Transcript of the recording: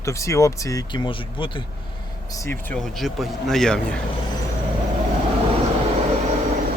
То всі опції, які можуть бути, всі в цього джипа наявні.